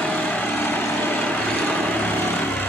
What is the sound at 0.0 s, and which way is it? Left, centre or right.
Vehicle, left.